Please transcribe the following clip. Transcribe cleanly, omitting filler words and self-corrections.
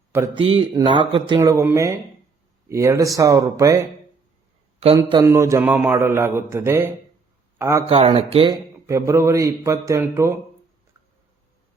ಪ್ರತಿ 4 ತಿಂಗಳಿಗೊಮ್ಮೆ 2000 ರೂಪಾಯಿ ಕಂತನ್ನು ಜಮಾ ಮಾಡಲಾಗುತ್ತದೆ. ಆ ಕಾರಣಕ್ಕೆ ಫೆಬ್ರವರಿ 28.